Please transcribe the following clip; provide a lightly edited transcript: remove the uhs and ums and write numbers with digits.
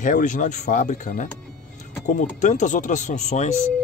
Ré original de fábrica, né? Como tantas outras funções.